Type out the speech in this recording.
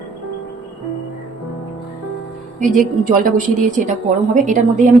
এই যে জলটা বসিয়ে দিয়েছি, এটা গরম হবে। এটার মধ্যেই আমি